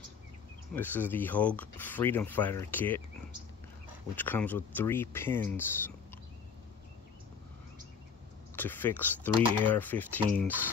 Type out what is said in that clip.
This is the Hogue Freedom Fighter kit, which comes with 3 pins to fix 3 AR-15s.